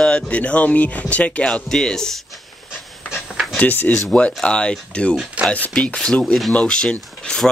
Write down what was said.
Then homie, check out this. This is what I do. I speak fluid motion.